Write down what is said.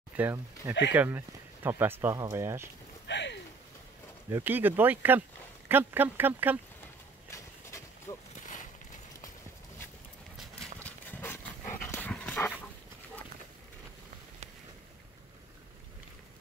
Un peu comme ton passeport en voyage. Loki, good boy, come, come, come, come, come. Go.